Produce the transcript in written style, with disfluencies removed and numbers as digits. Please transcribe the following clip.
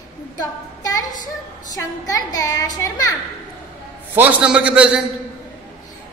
Doctor Shankar Dayal Sharma. First number के president?